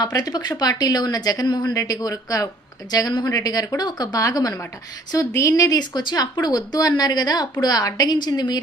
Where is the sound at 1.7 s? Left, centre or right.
Left.